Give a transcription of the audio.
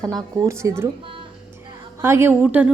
ಚೆನ್ನಾಗಿ ಕೂರಿಸಿದ್ರು. ಹಾಗೆ ಊಟನೂ.